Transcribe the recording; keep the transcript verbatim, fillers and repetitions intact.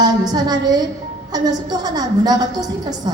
유산화를 하면서 또 하나 문화가 또 생겼어요.